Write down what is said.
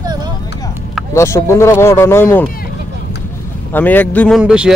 দর্শক বন্ধুরা, বড়টা 9 মণ, আমি 1-2 মণ বেশি।